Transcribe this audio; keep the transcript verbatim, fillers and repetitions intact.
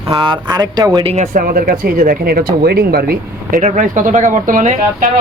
আর আরেকটা ওয়েডিং আছে আমাদের কাছে, এই যে দেখেন, এটা হচ্ছে ওয়েডিং বারবি। এটার প্রাইস কত টাকা বর্তমানে?